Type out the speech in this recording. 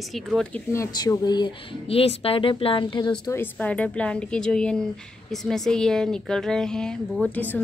इसकी ग्रोथ कितनी अच्छी हो गई है। ये स्पाइडर प्लांट है दोस्तों। स्पाइडर प्लांट के जो ये इसमें से ये निकल रहे हैं, बहुत ही सुंदर।